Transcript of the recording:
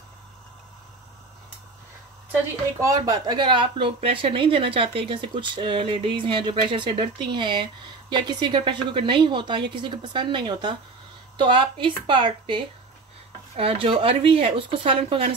अच्छा जी, एक और बात, अगर आप लोग प्रेशर नहीं देना चाहते, जैसे कुछ लेडीज़ हैं जो प्रेशर से डरती हैं, या किसी का प्रेशर कुकर नहीं होता या किसी को पसंद नहीं होता, तो आप इस पार्ट पे जो अरवी है उसको सालन पकाने।